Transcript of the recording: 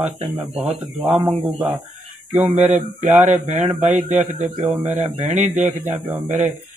واسطے میں بہت دعا منگو گا۔ کیوں میرے پیارے بھین بھائی دیکھدے پئے او، میرے بھینیں دیکھدیاں پئے او، میرے۔